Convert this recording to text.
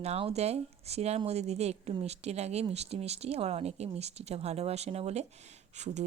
নাও দেয়। শিরার মধ্যে দিলে একটু মিষ্টি লাগে, মিষ্টি মিষ্টি। আবার অনেকে মিষ্টিটা ভালোবাসে না বলে শুধু।